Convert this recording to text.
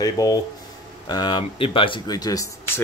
T-ball. It basically just